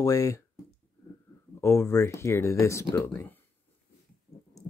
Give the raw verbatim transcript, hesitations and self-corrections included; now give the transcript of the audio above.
Way over here to this building.